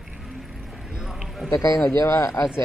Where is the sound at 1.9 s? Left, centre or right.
Left.